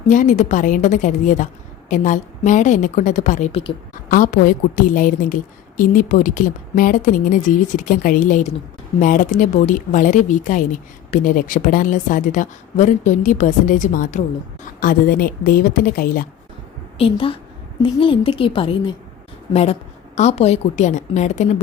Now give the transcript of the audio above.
ഞാനിത് പറയേണ്ടെന്ന് കരുതിയതാ. എന്നാൽ മാഡം എന്നെക്കൊണ്ടത് പറയിപ്പിക്കും. ആ പോയ കുട്ടിയില്ലായിരുന്നെങ്കിൽ ഇന്നിപ്പോൾ ഒരിക്കലും മാഡത്തിന് ഇങ്ങനെ ജീവിച്ചിരിക്കാൻ കഴിയില്ലായിരുന്നു. മാഡത്തിന്റെ ബോഡി വളരെ വീക്കായിനെ. പിന്നെ രക്ഷപ്പെടാനുള്ള സാധ്യത വെറും 20% മാത്രമേ ഉള്ളൂ. അത് തന്നെ ദൈവത്തിന്റെ കയ്യിലാ. എന്താ നിങ്ങൾ എന്തൊക്കെയാ പറയുന്നത്? മാഡം, ആ പോയ കുട്ടിയാണ് മാഡത്തിന്.